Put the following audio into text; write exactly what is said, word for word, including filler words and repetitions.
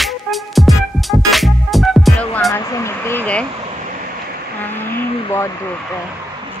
लोग वहाँ से निकल गए। बहुत धूप है।